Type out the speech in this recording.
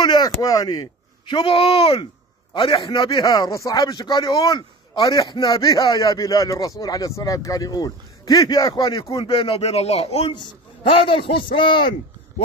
يا اخواني؟ شو بقول؟ أرحنا بها. الصحابي شو كان يقول؟ أرحنا بها يا بلال. الرسول عليه السلام كان يقول. كيف يا اخواني يكون بيننا وبين الله أنس؟ هذا الخسران.